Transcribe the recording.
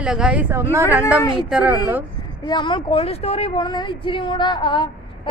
Guys, 1-2 മീറ്ററേ ഉള്ളൂ. നമ്മൾ called story പോകണമെങ്കിൽ ഇച്ചിരി കൂടെ.